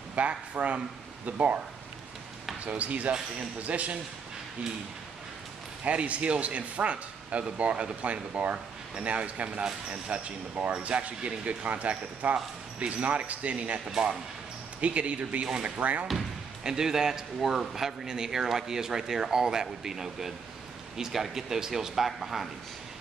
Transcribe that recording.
Back from the bar. So as he's up in position, he had his heels in front of the bar, of the plane of the bar, and now he's coming up and touching the bar. He's actually getting good contact at the top, but he's not extending at the bottom. He could either be on the ground and do that, or hovering in the air like he is right there. All that would be no good. He's got to get those heels back behind him.